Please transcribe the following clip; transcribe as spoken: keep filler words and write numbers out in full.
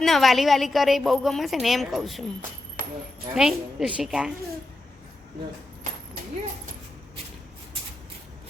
ના, વાલી વાલી કરે એ બહુ ગમે છે ને એમ કહું છું. નહીં ઋષિકા?